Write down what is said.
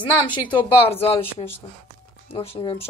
Znam się i to bardzo, ale śmieszne. Właśnie wiem.